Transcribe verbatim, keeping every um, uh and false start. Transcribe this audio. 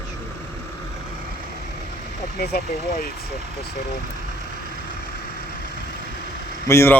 Так не забивається по сирому. Мені нравится.